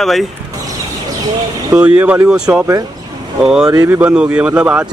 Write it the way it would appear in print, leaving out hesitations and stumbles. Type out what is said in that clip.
भाई। तो ये वाली वो शॉप है और ये भी बंद हो गई है, मतलब आज।